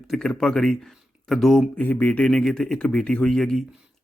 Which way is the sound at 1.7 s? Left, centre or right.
Left.